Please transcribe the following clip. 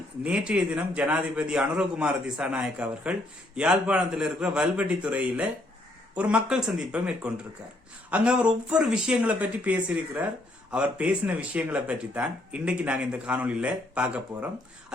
நேற்றைய தினம் ஜனாதிபதி அனுரகுமார திசாநாயக்க அவர்கள் யாழ்ப்பாணத்தில் இருக்கிற வல்வெட்டித்துறையில ஒரு மக்கள் சந்திப்பை மேற்கொண்டிருக்கார். அங்க அவர் ஒவ்வொரு விஷயங்களை பற்றி பேசியிருக்கிறார். அவர் பேசின விஷயங்களை பற்றி தான் இன்றைக்கு நாங்க இந்த காணொலியில பார்க்க போறோம்.